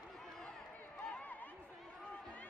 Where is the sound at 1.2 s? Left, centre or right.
Left.